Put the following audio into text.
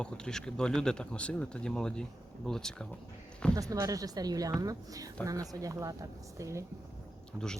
Трішки, бо люди так носили тоді молоді. Було цікаво. У нас нова режисер Юліанна. Так. Вона нас одягла так в стилі. Дуже.